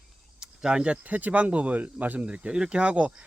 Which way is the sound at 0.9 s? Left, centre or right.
Right.